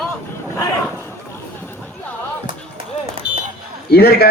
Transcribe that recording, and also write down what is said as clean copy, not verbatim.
இதற்கு.